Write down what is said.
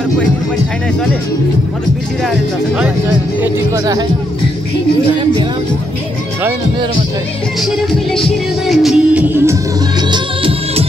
पैसा दिनु छैन यसपालि, म त बिर्सिरहेको। यति कता छैन, मेरोमा छैन।